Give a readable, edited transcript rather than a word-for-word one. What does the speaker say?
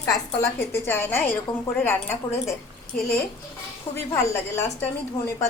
কাঁচকলা খেতে চায় না, এরকম করে রান্না করে খেলে খুবই ভাল লাগে। লাস্টে আমি ধনে পাতা।